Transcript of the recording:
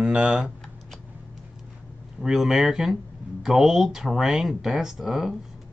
Real American. Gold Terrain Best of.